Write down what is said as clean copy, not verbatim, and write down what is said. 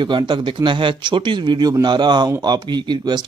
को एंड तक देखना है। छोटी वीडियो बना रहा हूँ आपकी ही रिक्वेस्ट।